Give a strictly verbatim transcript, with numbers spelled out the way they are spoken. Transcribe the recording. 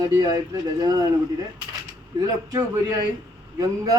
നടിയായിട്ടുള്ള രചന നാരായണൻകുട്ടിയുടെ. ഇതിലൊക്കെ ഉപരിയായി ഗംഗ.